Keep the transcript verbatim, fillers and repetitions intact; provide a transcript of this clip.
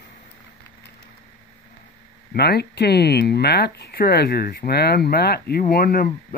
nineteen, Matt's Treasures, man. Matt, you won them.